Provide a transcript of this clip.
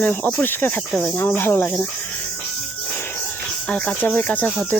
অপরিষ্কার থাকতে পারি না, আমার ভালো লাগে না। আর কাঁচা বাড়ি কাঁচা ঘর।